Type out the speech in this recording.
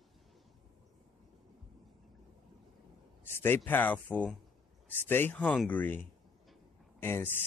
Stay powerful, stay hungry, and